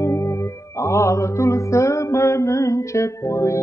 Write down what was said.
Altul să mănânce pâine.